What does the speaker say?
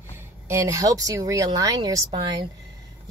and helps you realign your spine.